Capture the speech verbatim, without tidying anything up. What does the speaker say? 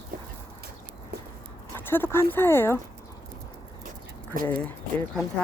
저도 감사해요. 그래, 늘 감사.